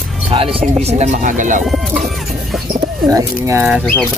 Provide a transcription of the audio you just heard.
Halos hindi sila makagalaw. Dahil nga sa sobrang